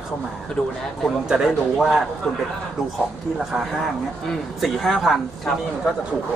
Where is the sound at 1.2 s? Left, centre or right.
Centre.